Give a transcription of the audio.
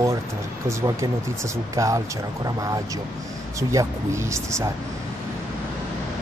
Così qualche notizia sul calcio, era ancora maggio, sugli acquisti, sai.